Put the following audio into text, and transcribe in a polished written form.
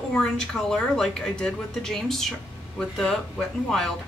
Orange color like I did with the Wet n Wild.